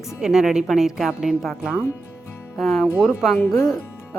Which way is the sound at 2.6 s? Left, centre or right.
Centre.